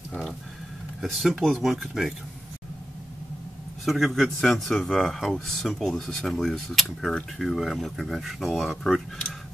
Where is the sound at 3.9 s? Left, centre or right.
Centre.